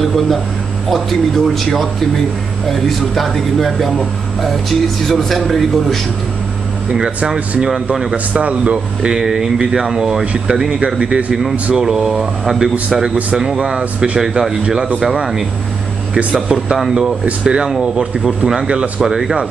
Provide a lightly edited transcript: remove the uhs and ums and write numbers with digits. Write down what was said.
Con ottimi dolci, ottimi risultati che noi abbiamo, ci si sono sempre riconosciuti. Ringraziamo il signor Antonio Castaldo e invitiamo i cittadini carditesi non solo a degustare questa nuova specialità, il gelato Cavani, che sta portando e speriamo porti fortuna anche alla squadra di calcio.